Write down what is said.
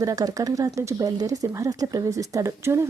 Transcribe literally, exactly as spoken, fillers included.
కర్కాటక రాశి నుంచి బయలుదేరి సింహరాశిలో ప్రవేశిస్తాడు. జూలై.